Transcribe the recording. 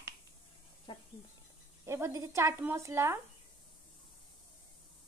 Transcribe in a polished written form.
এরপর দিচ্ছি চাট মশলা।